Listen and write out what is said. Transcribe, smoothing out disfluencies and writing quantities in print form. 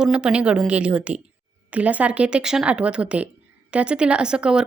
पूर्णपणे गढून गेली होती. तिला सारखे ते क्षण आठवत होते. त्याचं तिला असं कव्हर.